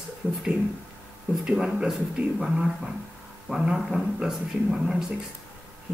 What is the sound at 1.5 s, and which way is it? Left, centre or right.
Speech, centre.